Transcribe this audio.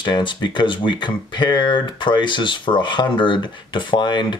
Because we compared prices for 100 to find